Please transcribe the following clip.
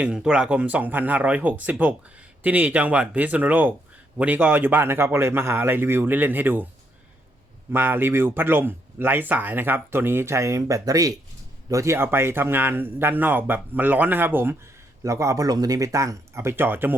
1 ตุลาคม 2566 ที่นี่จังหวัดพิษณุโลก วันนี้ก็อยู่บ้านนะครับ ก็เลยมาหาอะไรรีวิวเล่นๆให้ดู มารีวิวพัดลมไร้สายนะครับ ตัวนี้ใช้แบตเตอรี่ โดยที่เอาไปทำงานด้านนอกแบบมันร้อนนะครับผม เราก็เอาพัดลมตัวนี้ไปตั้ง เอาไปจ่อจมูก